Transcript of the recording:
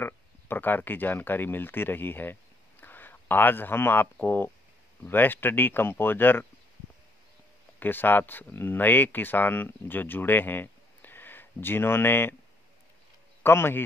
प्रकार की जानकारी मिलती रही है। आज हम आपको वेस्ट डीकंपोजर के साथ नए किसान जो जुड़े हैं, जिन्होंने कम ही